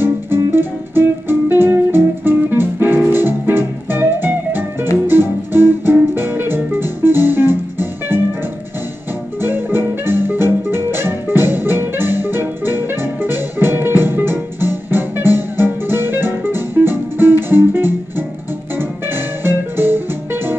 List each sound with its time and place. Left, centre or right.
0.5 s music: right
9.4 s music: right
19.4 s music: right